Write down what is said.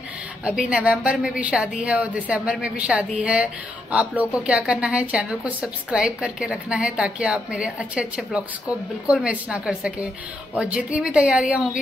अभी नवंबर में भी शादी है और दिसंबर में भी शादी है। आप लोगों को क्या करना है, चैनल को सब्सक्राइब करके रखना है ताकि आप मेरे अच्छे अच्छे ब्लॉग्स को बिल्कुल मिस ना कर सकें। और जितनी भी तैयारियां होंगी।